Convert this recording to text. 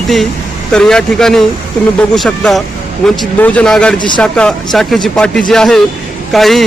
तर या ठिकाणी तुम्ही बघू शकता, वंचित बहुजन आघाडीची शाखेची पाटी जी आहे काही.